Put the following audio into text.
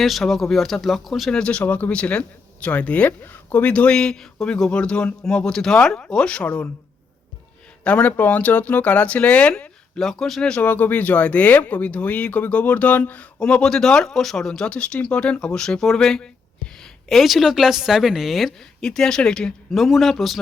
সভাকবি অর্থাৎ লক্ষণ সেনের যে সভাকবি ছিলেন জয়দেব, কবি ধৈ, কবি গোবর্ধন, উমাপতি ধর ও শরণ। তার মানে পঞ্চরত্ন কারা ছিলেন? লক্ষণ সেনের সভাকবি জয়দেব, কবি ধৈ, কবি গোবর্ধন, উমাপতি ধর ও শরণ। যথেষ্ট ইম্পর্টেন্ট, অবশ্যই পড়বে। এই ছিল ক্লাস 7-এর ইতিহাসের একটি নমুনা প্রশ্ন।